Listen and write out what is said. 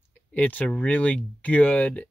It's a really good